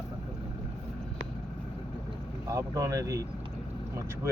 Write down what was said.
ఆపటం అనేది మర్చిపోయారు.